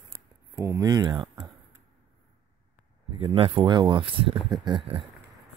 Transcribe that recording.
Full moon out. I got enough oil left.